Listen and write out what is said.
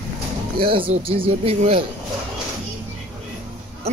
Yes, Otis, you're doing well.